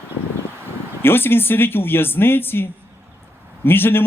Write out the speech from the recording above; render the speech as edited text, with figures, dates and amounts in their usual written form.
І ось він сидить у в'язниці, він же не